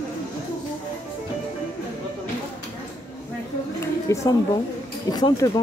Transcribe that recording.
Ils sont bons, ils sentent bon.